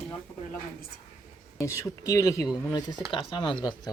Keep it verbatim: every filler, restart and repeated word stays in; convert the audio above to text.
অল্প করে লবণ দিছি। শুটকি লিখিব মনে হইতেছে কাঁচা মাছ বাচ্চা।